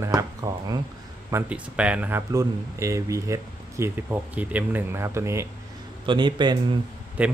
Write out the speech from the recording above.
นะครับของ Multispan นะครับรุ่น AVH-16-M1 นะครับตัวนี้เป็นเทม